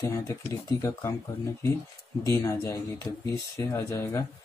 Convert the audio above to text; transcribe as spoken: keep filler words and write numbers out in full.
हैं तो कृति का काम करने की दिन आ जाएगी, तो बीस से आ जाएगा।